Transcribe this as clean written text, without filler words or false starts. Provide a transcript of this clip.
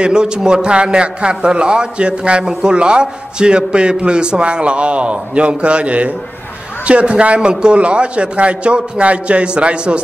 នោះឈ្មោះថាអ្នកខាត់ល្អ ជាថ្ងៃមង្គលល្អ ជាពេលភ្លឺស្វាងល្អ។ ញោមឃើញទេ? ជាថ្ងៃមង្គលល្អ ជាថ្ងៃជោគថ្ងៃជ័យសិរីសួ